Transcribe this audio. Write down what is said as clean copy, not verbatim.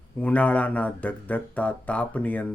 ઉનાળાના ધગધગતા તાપની અંદર.